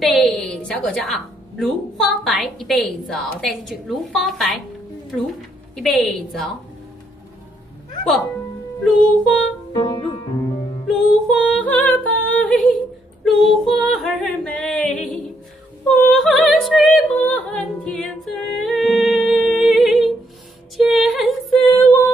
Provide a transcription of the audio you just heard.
备，小狗叫啊，芦花白，预备走，带进去，芦花白，芦，预备走，不，芦花，芦，芦花白，芦花儿美，花水满天飞，千丝。